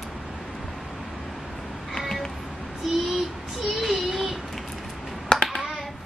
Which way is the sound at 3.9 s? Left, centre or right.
Centre.